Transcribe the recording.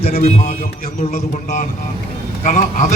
ജനവിഭാഗം എന്നുള്ളത് കൊണ്ടാണ്. കാരണം അത്.